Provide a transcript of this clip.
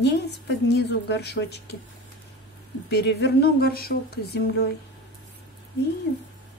Из-под низу в горшочке. Переверну горшок землей и